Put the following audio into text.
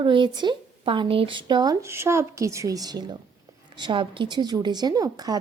রয়েছে পানের স্টল, সব কিছুই ছিল। সব কিছু জুড়ে যেন।